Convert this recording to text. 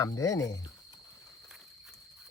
ำเด้นี่